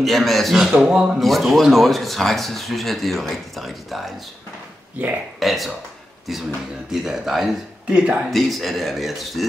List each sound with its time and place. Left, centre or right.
0.0 s speech: centre
1.2 s speech: centre
5.4 s speech: centre
6.9 s speech: centre
8.3 s speech: centre